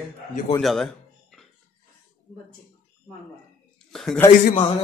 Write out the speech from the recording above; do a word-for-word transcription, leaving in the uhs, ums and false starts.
ये कौन ज्यादा है? बच्चे मांगवा। गाइस ही मांग।